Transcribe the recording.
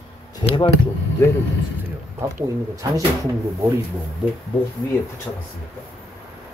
제발 좀 뇌를 좀 쓰세요. 갖고 있는 거 장식품으로 머리 뭐 목 위에 붙여놨습니까?